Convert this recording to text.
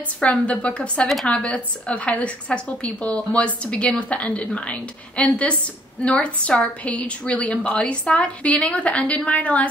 From the book of 7 Habits of Highly Successful People was to begin with the end in mind. And this North Star page really embodies that. Beginning with the end in mind allows